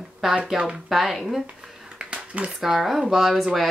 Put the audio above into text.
Bad Gal Bang mascara. While I was away, I